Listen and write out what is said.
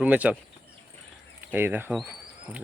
রুমে চল। এই দেখো।